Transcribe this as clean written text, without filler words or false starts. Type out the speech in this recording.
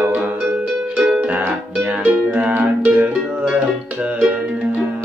Tak nyang ra gelem tenan.